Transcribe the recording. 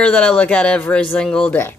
That I look at every single day.